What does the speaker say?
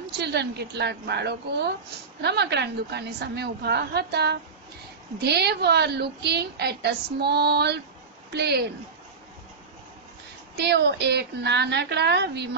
Children. કેટલાક બાળકો રમકડાની દુકાનની સામે ઊભા હતા. They were looking at a small plane. તેઓ એક નાનકડા વિમાન.